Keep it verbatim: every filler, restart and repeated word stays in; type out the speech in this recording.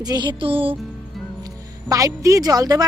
যেহেতু পাইপ দিয়ে জল দেওয়া।